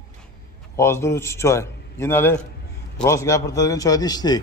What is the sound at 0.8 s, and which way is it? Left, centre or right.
A man's voice, centre.